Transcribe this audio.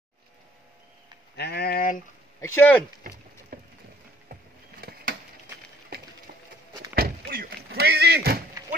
And action! What are you, crazy? What